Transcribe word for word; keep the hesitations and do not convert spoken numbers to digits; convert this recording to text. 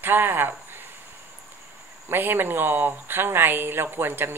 ถ้า ไม่ให้มันงอข้างในเราควรจะมี